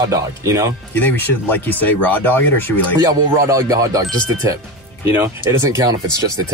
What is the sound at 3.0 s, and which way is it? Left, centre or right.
Speech, centre.